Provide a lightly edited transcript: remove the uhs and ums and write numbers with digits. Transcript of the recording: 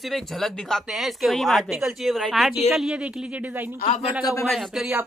सिर्फ एक झलक दिखाते हैं। इसके आर्टिकल चाहिए, वैरायटी आर्टिकल ये देख लीजिए, डिजाइनिंग कितना लगा हुआ है। करिए।